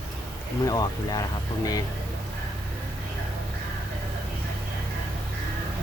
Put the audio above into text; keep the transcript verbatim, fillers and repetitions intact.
ไม่ออกอยู่แล้วนะครับพวกนี้